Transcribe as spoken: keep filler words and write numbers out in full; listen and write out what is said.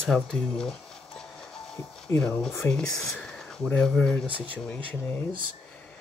Have to, you know, face whatever the situation is.